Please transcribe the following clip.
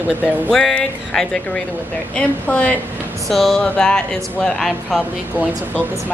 With their work, I decorated with their input. So that is what I'm probably going to focus my